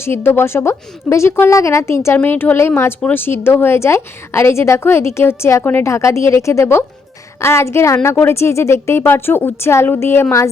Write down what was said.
সিদ্ধ বসাবো। বেশিক্ষণ লাগে না, 3-4 মিনিট হলেই মাছ পুরো সিদ্ধ হয়ে যায়। আর এই যে দেখো এদিকে হচ্ছে এখন ঢাকা দিয়ে রেখে দেবো। আর আজকে রান্না করেছি এই যে দেখতেই পারছো উচ্ছে আলু দিয়ে মাছ।